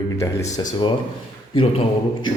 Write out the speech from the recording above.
Bir dəhliz hissəsi var. Bir otaq olub, iki.